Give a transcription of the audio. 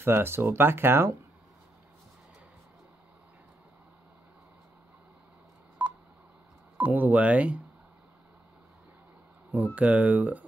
First, so we'll back out all the way. We'll go